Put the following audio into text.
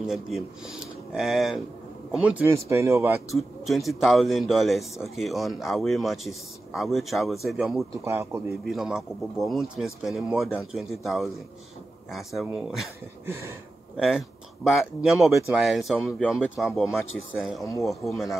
Nya biem. Ɔmo ntumi spend over $20,000, okay, on away matches, away travel. Sɛ bi ɔmo tu kwan akɔ beebi na ɔmo akɔ bɔbɔ, ɔmo ntumi spend more than 20,000. Asɛm o. But nneɛma a ɔbɛtumi ayɛ nso, ɔmo bi ɔmo bɛtumi abɔ matches, ɔmo wɔ home and.